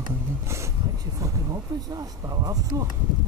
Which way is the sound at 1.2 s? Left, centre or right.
Right.